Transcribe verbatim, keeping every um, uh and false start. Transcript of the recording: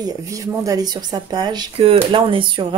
Vivement d'aller sur sa page, que là on est sur